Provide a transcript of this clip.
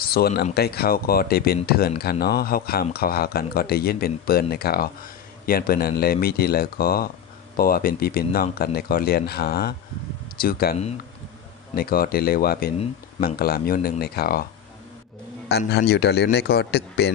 သူၼ်ဢမ်ႇၵႆႉၶဝ်ႈၵေႃႈ တေပဵၼ်ထိူၼ်ႇၶႃႈၼေႃႈ။ ႁဝ်းၶႃႈဢမ်ႇၶဝ်ႈႁႃၵၼ်ၵေႃႈ တေယဵၼ်းပဵၼ်ပိူၼ်ႈၼႆၶႃႈဢေႃႈ။ ယွၼ်ႉပိူဝ်ႈၼၼ်လႄႈ မီးတီႈလႂ်ၵေႃႈ ပေႃးဝႃႈပဵၼ်ပီႈပဵၼ်ၼွင်ႉၵၼ်ၼႆၵေႃႈ လႅၼ်ႈႁႃၸူးၵၼ်ၼႆၵေႃႈ တေလႆႈဝႃႈပဵၼ်မင်ႇၵလႃႇမဵဝ်းၼိုင်ႈၼႆၶႃႈဢေႃႈ။ ဢၼ်ႁၼ်ယူႇတေႃႈလဵဝ်ၼႆႉၵေႃႈ တိုၵ်ႉပဵၼ်